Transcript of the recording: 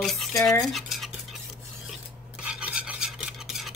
Stir.